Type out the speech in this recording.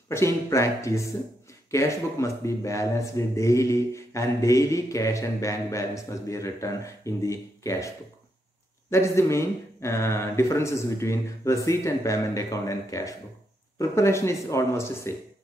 പക്ഷേ in practice cash book must be balanced daily and daily cash and bank balance must be written in the cash book. That is the main differences between receipt and payment account and cash book. Preparation is almost same.